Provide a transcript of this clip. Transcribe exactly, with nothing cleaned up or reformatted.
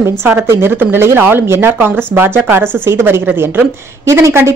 மின்சாரத்தை நிறுத்தும் நிலையில் ஆளும் என்ஆர் காங்கிரஸ் பாஜக அரசு செய்து வருகிறது என்றும் இதனை கண்டித்து.